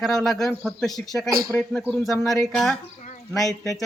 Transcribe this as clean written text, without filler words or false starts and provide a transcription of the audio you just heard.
करावं लागेल. फक्त शिक्षकांनी प्रयत्न करून जमणार आहे का? नाही. त्याच्या.